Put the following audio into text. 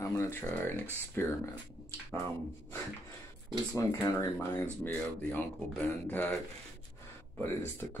I'm going to try an experiment. This one kind of reminds me of the Uncle Ben type, but it is the